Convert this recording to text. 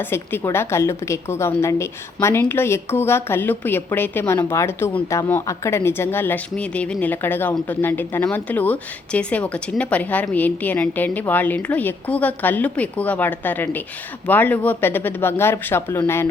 శక్తి కూడా కల్లుప్పుకి ఎక్కువగా ఉందండి. మన ఇంట్లో ఎక్కువగా కల్లుప్పు ఎప్పుడైతే మనం వాడుతూ ఉంటామో అక్కడ నిజంగా లక్ష్మీదేవి నిలకడగా ఉంటుందండి. ధనవంతులు చేసే ఒక చిన్న పరిహారం ఏంటి అని అంటే అండి, వాళ్ళ ఇంట్లో ఎక్కువగా కల్లుప్పు ఎక్కువగా వాడతారండి. వాళ్ళు పెద్ద పెద్ద బంగారపు షాపులు ఉన్నాయనుకోండి.